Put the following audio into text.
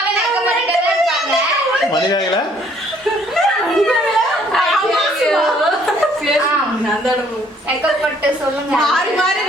வெக்கப்பட்டுட்டே தான் இருப்பாங்க. மணிமேகலை. வெக்கப்பட்டு சொல்லுங்க. மாறி மாறி.